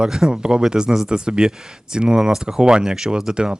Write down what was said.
Пробуйте знизити собі ціну на страхування, якщо у вас дитина.